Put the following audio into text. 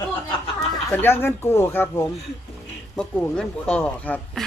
สัญญาเงินกู้ครับผม มากู้เงินต่อครับ